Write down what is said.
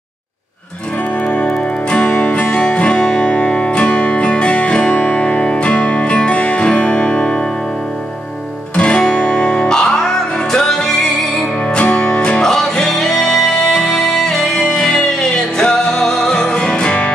あんたにあげた。